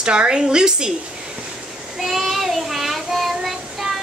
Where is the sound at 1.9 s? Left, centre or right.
Centre.